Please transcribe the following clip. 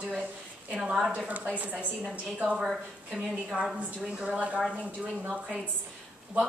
Do it in a lot of different places. I've seen them take over community gardens, doing guerrilla gardening, doing milk crates. What